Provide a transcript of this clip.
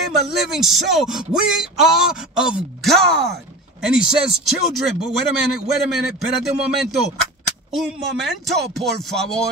A living soul. We are of God. And he says, children, but wait a minute, wait a minute, espérate un momento. Un momento, por favor.